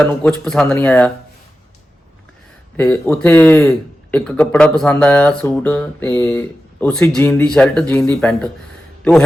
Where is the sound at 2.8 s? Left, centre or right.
Centre.